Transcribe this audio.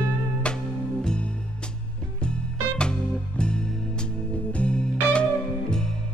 (no speech)